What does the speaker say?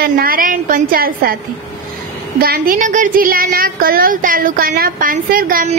નારાયણ પંચાલ સાથે. ગાંધીનગર જિલ્લાના કલોલ તાલુકાના પાનસર ગામના.